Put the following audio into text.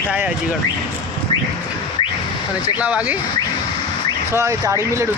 થાય હજી ગણ. અને કેટલા વાગે? 6:40.